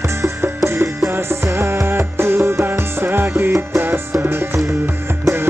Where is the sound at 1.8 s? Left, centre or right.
Right.